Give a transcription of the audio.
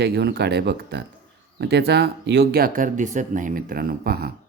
घेऊन काढाय बघतात, मग त्याचा योग्य आकार दिसत नाही मित्रांनो. पहा.